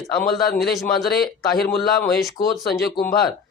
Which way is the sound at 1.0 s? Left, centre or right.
Left.